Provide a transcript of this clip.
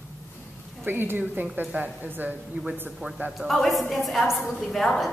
But you do think that that is a, you would support that bill? Oh, it's absolutely valid.